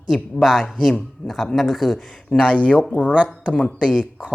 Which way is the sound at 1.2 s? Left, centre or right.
Left.